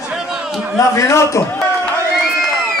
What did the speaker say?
На виното.